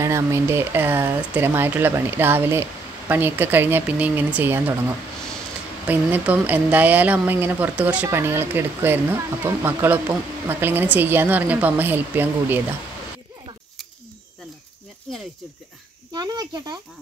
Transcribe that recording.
അമ്മേന്റെ സ്ഥിരമായിട്ടുള്ള പണി. രാവിലെ പണിയൊക്കെ കഴിഞ്ഞാൽ പിന്നെ ഇങ്ങനെ ചെയ്യാൻ തുടങ്ങും. അപ്പം ഇന്നിപ്പം എന്തായാലും അമ്മ ഇങ്ങനെ പുറത്ത് കുറച്ച് പണികളൊക്കെ എടുക്കുമായിരുന്നു. അപ്പം മക്കളിങ്ങനെ ചെയ്യാമെന്ന് പറഞ്ഞപ്പോൾ അമ്മ ഹെൽപ്പ് ചെയ്യാൻ കൂടിയതാണ്. ഇങ്ങനെ വെച്ചെടുക്കുക. ഞാനും വെക്കട്ടെ.